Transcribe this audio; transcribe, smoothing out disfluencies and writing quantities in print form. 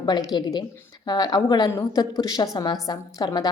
ಬಳಕೆಯಲ್ಲಿದೆ. ಅವುಗಳನ್ನು ತತ್ಪುರುಷ ಸಮಾಸ, ಕರ್ಮಧಾರಯ.